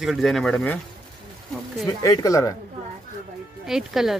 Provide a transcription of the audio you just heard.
Design है madam ये। इसमें 8 कलर है। 8 colour.